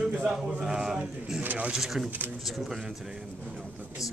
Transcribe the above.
I just couldn't put it in today, and that's.